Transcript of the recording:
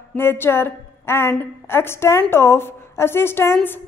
nature and extent of assistance.